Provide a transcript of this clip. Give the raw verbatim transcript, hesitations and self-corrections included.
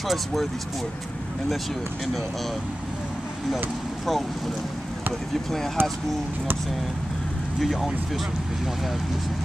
Trustworthy sport, unless you're in the, uh, you know, the pros or whatever. But if you're playing high school, you know what I'm saying, you're your own official because you don't have